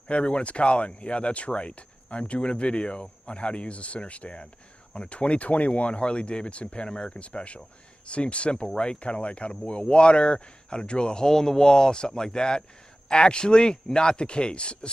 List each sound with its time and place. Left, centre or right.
0.1 s speech: left